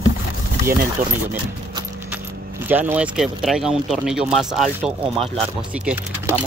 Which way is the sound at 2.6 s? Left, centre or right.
Centre.